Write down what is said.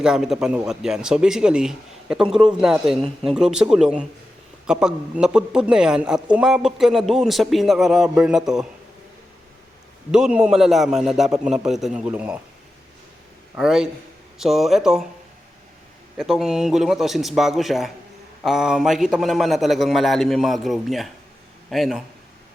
Ginagamit na panukat dyan. So basically, itong groove natin, ng groove sa gulong, kapag napudpud na yan at umabot ka na dun sa pinaka-rubber na to, doon mo malalaman na dapat mo na palitan yung gulong mo. Alright? So, itong gulong na to, since bago siya, makikita mo naman na talagang malalim yung mga groove niya. Ayan o.